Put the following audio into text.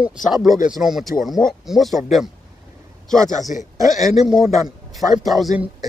Saa bloggers na wɔn te hɔ no, most of them so ate ase, ɛne more than 5,000.